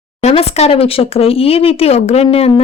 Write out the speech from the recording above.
ನಮಸ್ಕಾರ ವೀಕ್ಷಕರೇ, ಈ ರೀತಿ ಒಗ್ಗರಣೆ ಅನ್ನ.